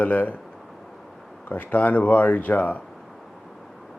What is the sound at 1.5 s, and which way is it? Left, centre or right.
Speech, left.